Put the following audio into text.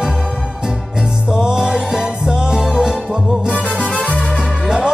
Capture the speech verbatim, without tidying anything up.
Estoy pensando en tu amor. La